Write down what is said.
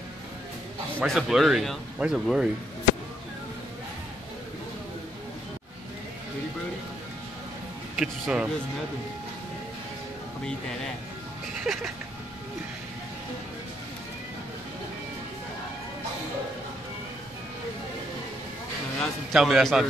Why is it blurry? You know? Why is it blurry? Pretty Brody? Get you some. There's nothing. I'm going to eat that ass. No, that's some Tell me that's not